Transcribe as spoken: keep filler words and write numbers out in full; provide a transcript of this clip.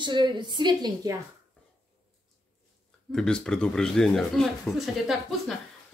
Светленькие. Ты без предупреждения. Слушайте, так вкусно.